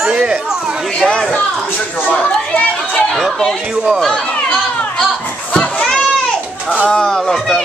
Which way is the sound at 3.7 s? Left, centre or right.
Centre.